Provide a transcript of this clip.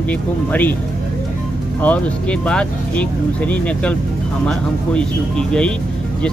को मरी और उसके बाद एक दूसरी नकल हमको इशू की गई। जिस।